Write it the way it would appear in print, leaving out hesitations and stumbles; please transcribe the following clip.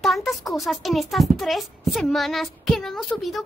Tantas cosas en estas 3 semanas que no hemos subido.